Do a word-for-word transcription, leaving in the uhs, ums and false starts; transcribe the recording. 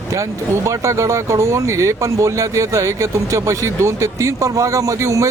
त्या उबाठा गटाकडून हे पण बोलण्यात येत आहे की तुमच्यापाशी दोन ते तीन प्रभागामध्ये उमेदवार.